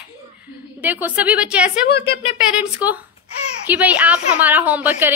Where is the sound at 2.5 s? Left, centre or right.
Centre.